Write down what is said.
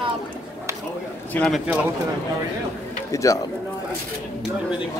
Sí la metió la última. Good job.